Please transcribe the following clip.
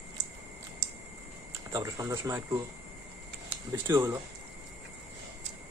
তারপরে সন্ধ্যার সময় একটু বৃষ্টিও হলো।